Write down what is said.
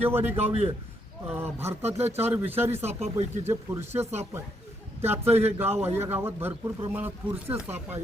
वाडी गाव हे भारतातल्या चार विषारी सापापैकी जे फुरसे साप आहे त्याचं हे गाव आहे. या गावात भरपूर प्रमाणात फुरसे साप आहे.